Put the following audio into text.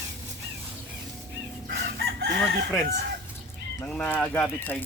Yung difference ng naagabit sa hindi.